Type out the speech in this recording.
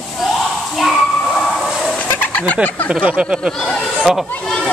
Oh.